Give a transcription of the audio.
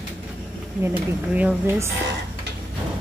I'm gonna be grill this.